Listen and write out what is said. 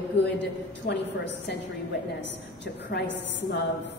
Good 21st century witness to Christ's love.